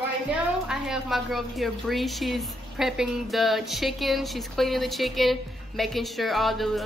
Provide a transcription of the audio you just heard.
Right now, I have my girl over here, Bree. She's prepping the chicken. She's cleaning the chicken, making sure all the